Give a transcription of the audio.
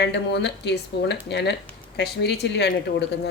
2-3 teaspoon ഞാൻ കശ്മീരി ചില്ലിയാണ് ഇട്ട് കൊടുക്കുന്നത്.